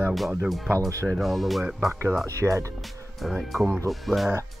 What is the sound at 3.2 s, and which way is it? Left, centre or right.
Speech, centre.